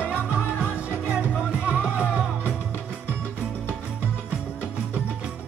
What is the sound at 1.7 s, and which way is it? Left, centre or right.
Music, right.